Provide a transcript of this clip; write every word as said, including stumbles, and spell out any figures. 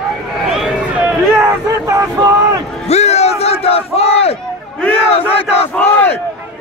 Wir sind das Volk! Wir sind das Volk! Wir sind das Volk!